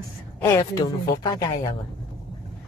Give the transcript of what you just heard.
É, porque eu não vou pagar ela.